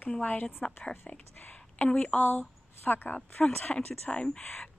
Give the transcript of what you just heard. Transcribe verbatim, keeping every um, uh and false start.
And white, it's not perfect. And we all fuck up from time to time.